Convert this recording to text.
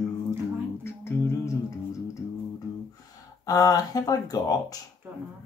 Have I got? Don't know.